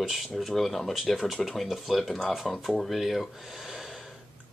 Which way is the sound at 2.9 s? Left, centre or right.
Centre.